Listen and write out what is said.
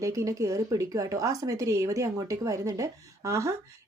ഇങ്ങനെ കയറി പിടിക്കുക കേട്ടോ. ആ സമയത്ത് രേവതി അങ്ങോട്ടേക്ക് വരുന്നുണ്ട്. ആഹാ,